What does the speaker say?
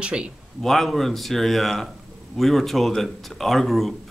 While we were in Syria, we were told that our group